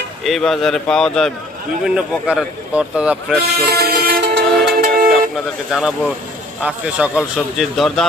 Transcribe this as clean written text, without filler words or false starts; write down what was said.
এই বাজারে পাওয়া যায় বিভিন্ন প্রকারের তরতাজা ফ্রেশ সবজি। আর আমি আজকে আপনাদেরকে জানাবো আজকে সকল সবজির দরদাম।